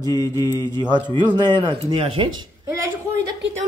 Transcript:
De Hot Wheels, né, Renan? Que nem a gente. Ele é de corrida porque tem um